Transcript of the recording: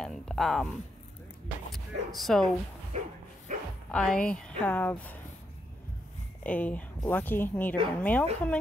And so I have a lucky Neiderman male coming